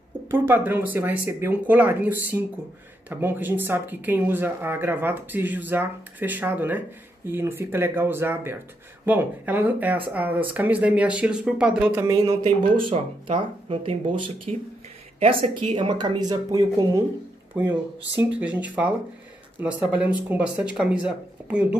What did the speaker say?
Por padrão, você vai receber um colarinho 5, tá bom? Que a gente sabe que quem usa a gravata precisa usar fechado, né? E não fica legal usar aberto. Bom, as camisas da MA Estilos, por padrão, também não tem bolso, ó, tá? Não tem bolso aqui. Essa aqui é uma camisa punho comum, punho simples que a gente fala. Nós trabalhamos com bastante camisa punho duplo.